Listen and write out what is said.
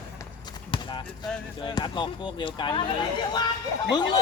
เวลาเจอนัดหลอกพวกเดียวกันเลยมึง